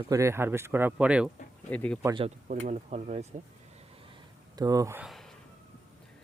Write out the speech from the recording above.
করে হারভেস্ট করার পরেও এদিকে পর্যাপ্ত পরিমাণে ফল রয়েছে। তো।